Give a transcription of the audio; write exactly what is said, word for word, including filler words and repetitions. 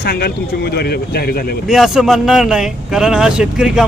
सांगाल तुमची उमेदवारी जाहीर झाल्यावर? मी असं म्हणणार नाही, कारण हा शेतकरी काम.